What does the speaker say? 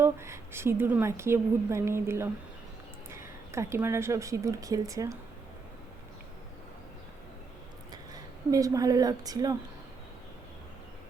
সিঁদুর মাখিয়ে ভূত বানিয়ে দিল। কাকিমারা সব সিঁদুর খেলছে, বেশ ভালো লাগছিল।